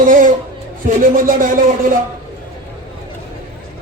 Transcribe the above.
शोले मधला डायलॉग आठवला.